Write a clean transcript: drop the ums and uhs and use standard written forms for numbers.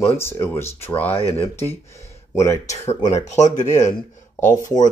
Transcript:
Months, it was dry and empty. When I plugged it in, all four of